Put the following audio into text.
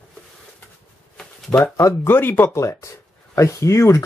But a goodie booklet. A huge